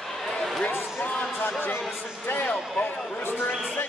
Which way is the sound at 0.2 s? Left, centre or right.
Centre.